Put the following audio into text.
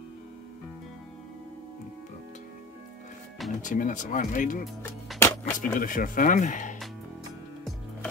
But 90 minutes of Iron Maiden. Must be good if you're a fan.